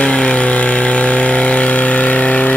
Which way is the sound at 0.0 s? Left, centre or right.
Left.